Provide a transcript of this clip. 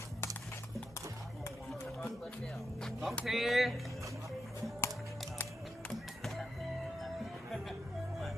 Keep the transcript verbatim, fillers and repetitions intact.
สองสี่